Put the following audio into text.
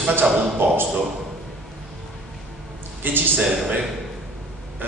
Facciamo un posto che ci serve.